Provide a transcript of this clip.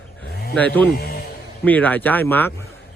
นายทุน มีรายจ่ายมาก